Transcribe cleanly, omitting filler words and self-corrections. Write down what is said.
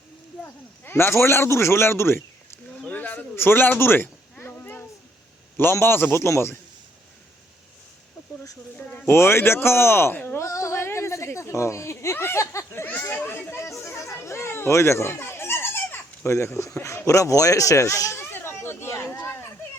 না, শরীর আরো দূরে, শরীর আরো দূরে, শরীর আরো দূরে। লম্বা আছে, বহুত লম্বা আছে। ওই দেখো, ও, ওই দেখো, ওই দেখো, ওরা ভয়ে শেষ।